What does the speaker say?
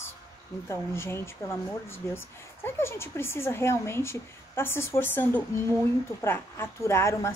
Então, gente, pelo amor de Deus, será que a gente precisa realmente estar se esforçando muito para aturar uma